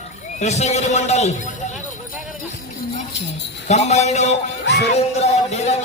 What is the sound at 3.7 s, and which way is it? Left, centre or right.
Speech, left.